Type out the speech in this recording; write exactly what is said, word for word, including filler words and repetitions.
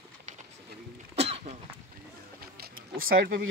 उस साइड पे भी।